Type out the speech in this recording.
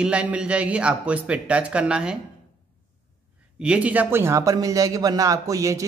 Line मिल जाएगी, आपको इस पर टच करना है। ये चीज़ आपको यहाँ पर मिल जाएगी, वरना आपको ये चीज़।